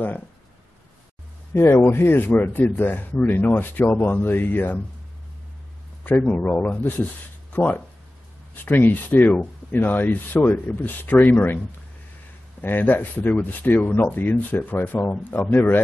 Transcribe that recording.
That. Yeah, well, here's where it did the really nice job on the treadmill roller. This is quite stringy steel. You know, you saw it was streamering, and that's to do with the steel, not the insert profile. I've never